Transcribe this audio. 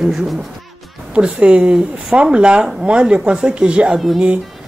Régionaux. Pour ces femmes-là, moi, le conseil que j'ai à donner,